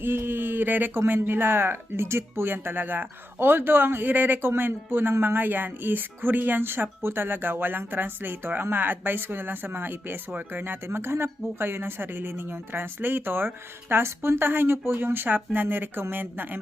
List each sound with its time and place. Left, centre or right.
0.0 s speech: right
13.9 s speech: right